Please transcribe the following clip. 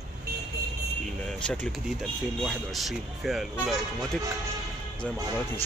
الشكل الجديد 2021، الفئة الأولى اوتوماتيك زي ما حضراتكم.